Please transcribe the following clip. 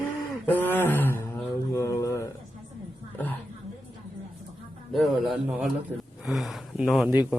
ง่วงเลย ได้เวลานอนแล้ว นอนดีกว่า